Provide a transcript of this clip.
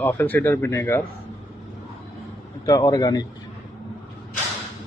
Apple cider vinegar, এটা organic.